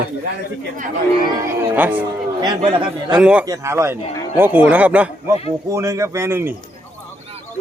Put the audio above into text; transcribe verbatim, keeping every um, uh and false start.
ฮะ แม่นเพิ่นละครับนี่ อันงัว เจ็ดห้าร้อยนี่ งัวผูนะครับเนาะ งัวผูคู่หนึงกับแม่หนึงนี่